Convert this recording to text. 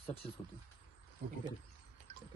Success होते. Okay.